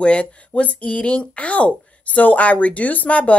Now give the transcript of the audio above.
With was eating out. So I reduced my budget.